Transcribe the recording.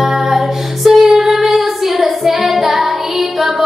Soy el remedio sin receta y tu amor.